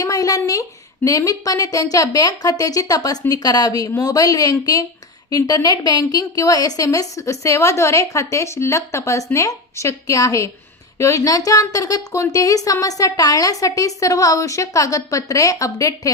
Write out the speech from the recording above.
महिलांनी नियमितपणे त्यांच्या बँक खात्याची तपासणी करावी. Mobile banking, internet banking किंवा SMS सेवाद्वारे खाते शिल्लक तपासणे शक्य आहे. योजनाच्या अंतर्गत कोणतीही समस्या टाळण्यासाठी सर्व आवश्यक कागदपत्रे अपडेट ठेवा.